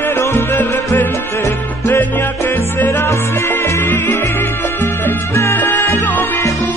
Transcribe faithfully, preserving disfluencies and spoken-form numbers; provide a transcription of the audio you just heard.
De repente tenía que ser así. Te entrego mi